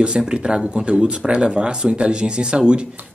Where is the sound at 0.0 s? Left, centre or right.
Right.